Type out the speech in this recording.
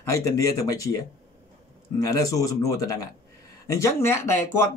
ហើយធានាទៅមិនជាអានេះសួរសំណួរទៅហ្នឹង។ អញ្ចឹងអ្នកដែលគាត់